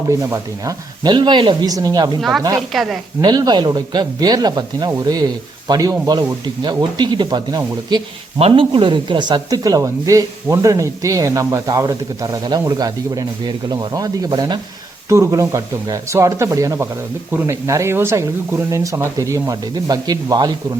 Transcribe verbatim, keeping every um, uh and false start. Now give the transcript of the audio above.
அப்படின்னு பார்த்தீங்கன்னா நெல் வயலை வீசுனீங்க அப்படின்னு பார்த்தீங்கன்னா நெல் வயலோட வேர்ல பார்த்தீங்கன்னா ஒரு படிவம் போல ஒட்டிக்குங்க. ஒட்டிக்கிட்டு பார்த்தீங்கன்னா உங்களுக்கு மண்ணுக்குள்ள இருக்கிற சத்துக்களை வந்து ஒன்றிணைத்து நம்ம தாவரத்துக்கு தர்றதால உங்களுக்கு அதிகப்படியான வேர்களும் வரும், அதிகப்படியான தூர்களும் கட்டுங்க. ஸோ அடுத்தபடியான பக்கத்தில் வந்து குருணை. நிறைய விவசாயிகளுக்கு குருணைன்னு சொன்னால் தெரிய மாட்டேங்குது. பக்கெட் வாளி குருணை.